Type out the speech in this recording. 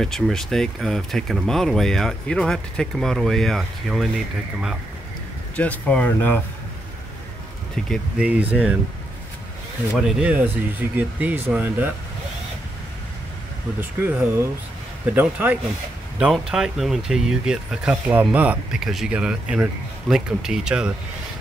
It's a mistake of taking them all the way out. You don't have to take them all the way out. You only need to take them out just far enough to get these in. And what it is, is you get these lined up with the screw holes, but don't tighten them. Don't tighten them until you get a couple of them up, because you got to interlink them to each other.